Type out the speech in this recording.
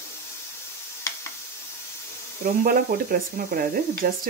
ரொம்பலாம் போட்டு ப்ரெஸ் பண்ணக்கூடாது, ஜஸ்ட்.